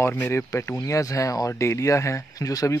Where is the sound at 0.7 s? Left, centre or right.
Left.